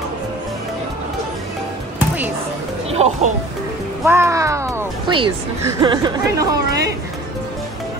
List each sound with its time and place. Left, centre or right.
2.9 s speech: centre
4.0 s speech: centre